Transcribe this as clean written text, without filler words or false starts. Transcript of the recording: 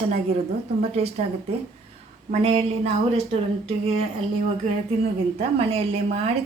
ಚೆನ್ನಾಗಿರೋದು, ತುಂಬ ಟೇಸ್ಟ್ ಆಗುತ್ತೆ. ಮನೆಯಲ್ಲಿ ನಾವು ರೆಸ್ಟೋರೆಂಟಿಗೆ ಅಲ್ಲಿ ಹೋಗಿ ತಿನ್ನೋಕ್ಕಿಂತ ಮನೆಯಲ್ಲೇ ಮಾಡಿ.